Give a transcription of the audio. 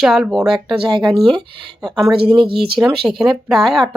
বিশাল বড় একটা জায়গা নিয়ে। আমরা যেদিনে গিয়েছিলাম সেখানে প্রায় 8।